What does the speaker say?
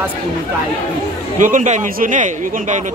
Pou nou ka ekri. Yo konn bay misyonè, yo konn bay lòt.